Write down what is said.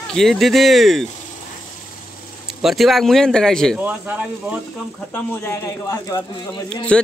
की दीदी प्रतिभा के मुँहे ने देखाइ छै। बहुत सारा भी बहुत कम खत्म हो जाएगा एक बार के बाद, तुम समझ में।